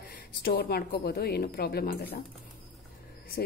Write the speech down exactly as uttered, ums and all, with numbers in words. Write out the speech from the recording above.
Store ಮಾಡ್ಕೋಬೋದು, ಏನು problem ಆಗಲ್ಲ. ಸೊ.